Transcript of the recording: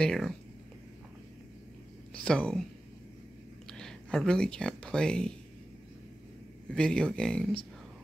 There. So I really can't play video games.